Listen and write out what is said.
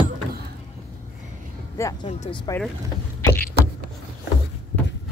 Then I turned into a spider.